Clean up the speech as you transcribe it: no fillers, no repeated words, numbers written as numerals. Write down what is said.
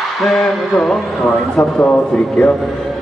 네, 먼저 인사부터 드릴게요.